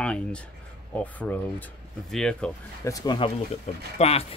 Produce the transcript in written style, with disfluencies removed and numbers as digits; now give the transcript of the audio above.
Off-road vehicle. Let's go and have a look at the back.